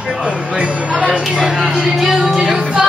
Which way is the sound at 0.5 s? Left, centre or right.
Right.